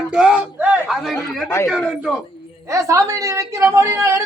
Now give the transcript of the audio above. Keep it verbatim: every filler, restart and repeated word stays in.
வேண்டும். அதை நீ எடுக்க வேண்டும். ஏ சாமி, நீ வைக்கிற மொழி நான்.